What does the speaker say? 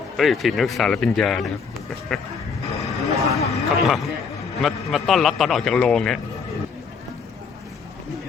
เฮ้ยผิดนักศึกษาและปัญญานะครับ ครับมาต้อนรับตอนออกจากโรงเนี่ย